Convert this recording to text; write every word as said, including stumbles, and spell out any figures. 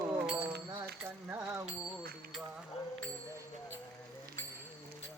கண்ணா கண்ணா ஓடி வா, விளையாட நீ வா.